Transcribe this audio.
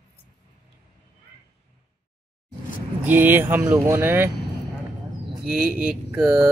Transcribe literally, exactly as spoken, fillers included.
ये हम लोगों ने ये एक।